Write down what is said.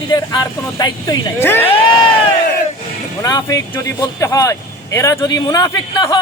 আর কোনো দায়িত্বই নাই। মুনাফিক যদি বলতে হয়, এরা যদি মুনাফিক না হয়।